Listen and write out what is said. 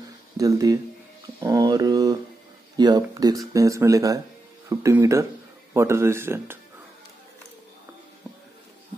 जलती है। और ये आप देख सकते हैं इसमें लिखा है 50 metre water resistant.